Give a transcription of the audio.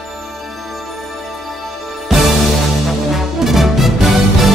(no speech)